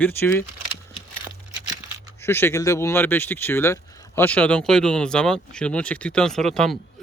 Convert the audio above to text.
Bir çivi. Şu şekilde bunlar beşlik çiviler. Aşağıdan koyduğunuz zaman, şimdi bunu çektikten sonra tam